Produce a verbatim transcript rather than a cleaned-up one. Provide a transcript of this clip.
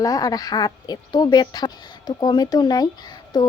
আর হাত এত ব্যথা, তো কমে তো নাই। তো।